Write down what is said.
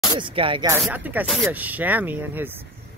This guy got it. I think I see a chamois in his.